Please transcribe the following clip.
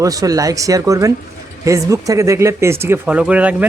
অবশ্যই like share করবেন। Facebook থেকে দেখলে পেজটিকে ফলো করে রাখবেন।